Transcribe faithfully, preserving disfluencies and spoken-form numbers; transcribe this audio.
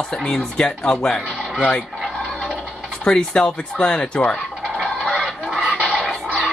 That means get away. Like, it's pretty self-explanatory.